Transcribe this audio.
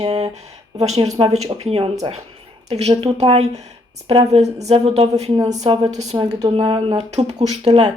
właśnie rozmawiać o pieniądzach. Także tutaj sprawy zawodowe, finansowe to są jakby na czubku sztyletu.